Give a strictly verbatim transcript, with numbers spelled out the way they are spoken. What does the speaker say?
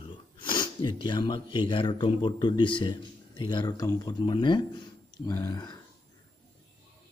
এতিয়া আমাক এঘাৰতম পদটো দিছে। এঘাৰতম পদ মানে।